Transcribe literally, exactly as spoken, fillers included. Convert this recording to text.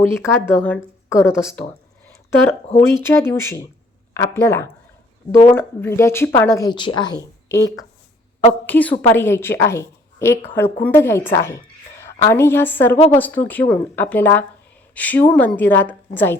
होलिका दहन करत असतो. तर होळीच्या दिवशी आपल्याला दोन विड्याची पानं घ्यायची आहे, एक अख्खी सुपारी घ्यायची आहे, एक हळकुंड घ्यायचं आहे आणि ह्या सर्व वस्तू घेऊन आपल्याला शिवमंदिरात जायचं.